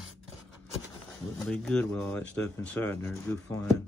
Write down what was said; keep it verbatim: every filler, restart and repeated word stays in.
Wouldn't be good with all that stuff inside there. Go flying.